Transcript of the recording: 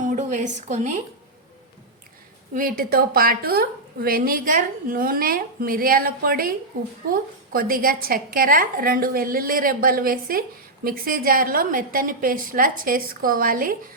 3 వేసుకొని వీటితో పాటు వెనిగర్, నూనె, మిరియాల పొడి, ఉప్పు, కొద్దిగా చక్కెర, 2 వెల్లుల్లి రెబ్బలు వేసి మిక్సీ జార్లో మెత్తని పేస్ట్లా చేసుకోవాలి.